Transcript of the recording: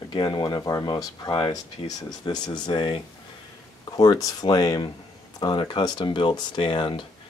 Again, one of our most prized pieces. This is a quartz flame on a custom-built stand.